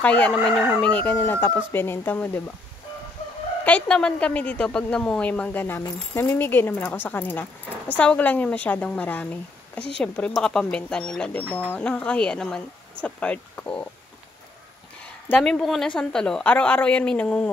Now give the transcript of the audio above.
Kaya naman yung humingi ka nila tapos binenta mo, diba? Kahit naman kami dito, pag namunga yung mangga namin, namimigay naman ako sa kanila. Basta wag lang yung masyadong marami. Kasi syempre, baka pambenta nila, diba? Nakakahiya naman sa part ko. Daming bunga ng santol, oh. Araw-araw yan may nangunguha.